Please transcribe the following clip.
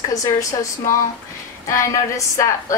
Because they're so small, and I noticed that